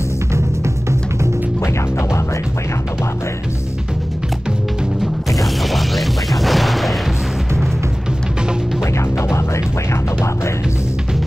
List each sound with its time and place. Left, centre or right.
1.6 s music: left
5.4 s music: centre
8.9 s music: left